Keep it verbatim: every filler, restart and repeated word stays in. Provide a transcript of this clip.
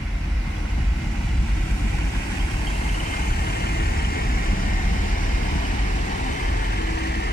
(no speech)